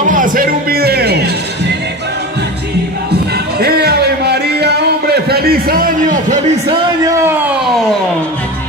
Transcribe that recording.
Vamos a hacer un video. ¡Ave María, hombre! ¡Feliz año! ¡Feliz año!